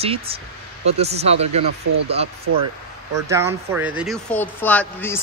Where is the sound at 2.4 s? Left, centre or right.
Right.